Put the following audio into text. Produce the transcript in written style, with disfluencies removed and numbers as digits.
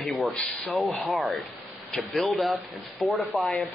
He worked so hard to build up and fortify and